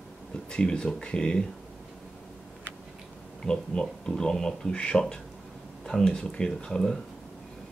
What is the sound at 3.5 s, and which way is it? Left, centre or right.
Speech, centre.